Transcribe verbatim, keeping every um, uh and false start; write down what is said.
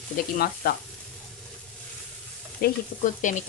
できました。ぜひ作ってみて。